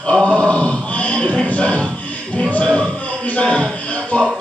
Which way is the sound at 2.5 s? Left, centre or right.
Left.